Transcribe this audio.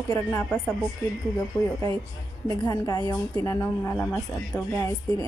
Kirag na pa sa bukid ko gapuyo kay daghan kayong tinanom nga lamas adto, guys. Dili.